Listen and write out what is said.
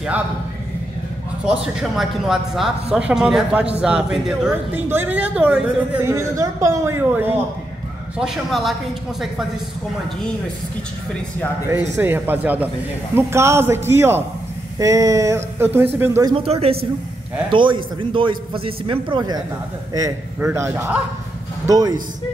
Só você chamar aqui no WhatsApp. Só chamar no WhatsApp. O vendedor. Tem dois vendedores, então tem vendedor bom aí hoje. Top. Só chamar lá que a gente consegue fazer esses comandinhos, esses kits diferenciados aí. É isso aí, rapaziada. No caso aqui, ó, eu tô recebendo dois motores desse, viu? É? Dois, tá vindo dois pra fazer esse mesmo projeto. É nada. É, verdade. Já? Dois.